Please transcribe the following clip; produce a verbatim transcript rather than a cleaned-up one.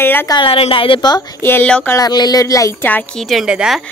വെള്ള കളർ ഉണ്ടായത് ഇപ്പോൾ യെല്ലോ കളറിലൊരു ലൈറ്റ് ആക്കിയിട്ടുണ്ട്. ഇത്.